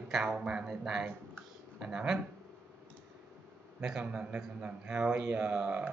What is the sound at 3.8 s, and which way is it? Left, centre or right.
A man's voice, centre.